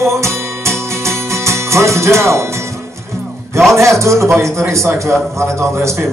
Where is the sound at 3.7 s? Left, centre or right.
Right.